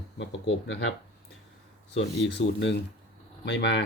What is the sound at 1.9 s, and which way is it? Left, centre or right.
Speech, left.